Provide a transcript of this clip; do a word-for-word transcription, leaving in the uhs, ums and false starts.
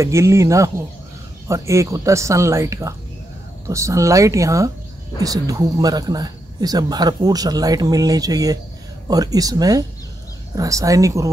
गिल्ली ना हो। और एक होता है सनलाइट का, तो सनलाइट यहाँ इसे धूप में रखना है, इसे भरपूर सनलाइट मिलनी चाहिए। और इसमें रासायनिक उर्वरक।